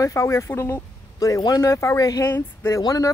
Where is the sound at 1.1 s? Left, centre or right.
Left.